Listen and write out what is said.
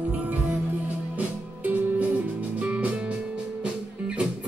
(no speech)